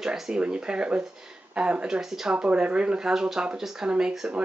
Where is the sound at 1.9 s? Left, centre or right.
Centre.